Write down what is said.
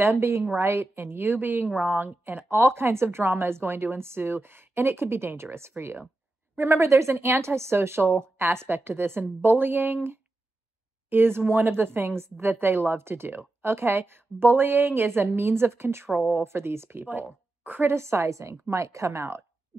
Them being right and you being wrong, and all kinds of drama is going to ensue, and it could be dangerous for you. Remember, there's an antisocial aspect to this, and bullying is one of the things that they love to do, okay? Bullying is a means of control for these people. But criticizing might come out.